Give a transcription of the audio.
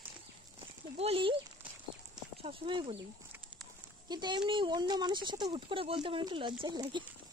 বলি, সবসময় বলি, কিন্তু এমনি অন্য মানুষের সাথে হুট করে বলতে আমার একটু লজ্জাই লাগে।